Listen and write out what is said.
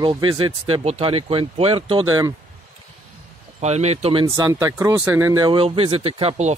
Will visit the Botanico in Puerto, the Palmetum in Santa Cruz, and then they will visit a couple of